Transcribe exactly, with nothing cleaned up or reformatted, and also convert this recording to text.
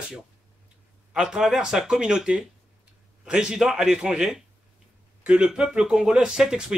À travers sa communauté résidant à l'étranger, que le peuple congolais s'est exprimé.